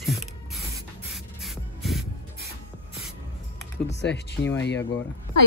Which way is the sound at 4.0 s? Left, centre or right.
Left.